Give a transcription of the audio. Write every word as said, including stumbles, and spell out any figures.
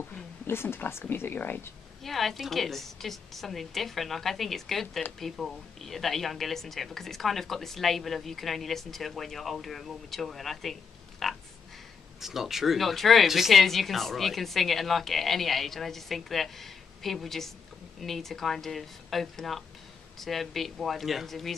Listen to classical music your age. Yeah, I think Totally. It's just something different. Like, I think it's good that people that are younger listen to it, because it's kind of got this label of you can only listen to it when you're older and more mature, and I think that's It's not true. Not true, Just because you can you outright. can sing it and like it at any age, and I just think that people just need to kind of open up to a bit wider Yeah. range of music.